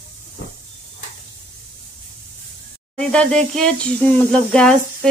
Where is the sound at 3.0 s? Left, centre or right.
Centre.